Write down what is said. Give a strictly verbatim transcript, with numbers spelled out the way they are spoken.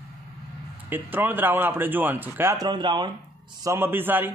એ ત્રણ દ્રાવણ આપણે જોવાનું છે. કયા ત્રણ દ્રાવણ? સમઅભિસારી.